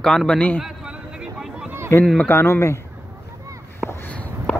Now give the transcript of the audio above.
मकान बने हैं। इन मकानों में।